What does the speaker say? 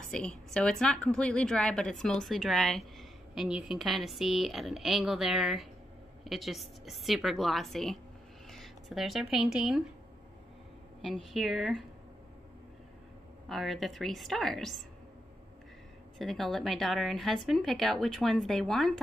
So it's not completely dry, but it's mostly dry, and you can kind of see at an angle there, it's just super glossy. So there's our painting, and here are the three stars. So I think I'll let my daughter and husband pick out which ones they want.